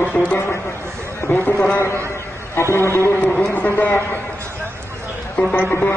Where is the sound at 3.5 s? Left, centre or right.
Left.